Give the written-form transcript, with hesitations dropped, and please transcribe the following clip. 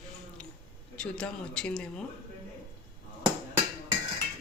చూద్దాం వచ్చిందేమో.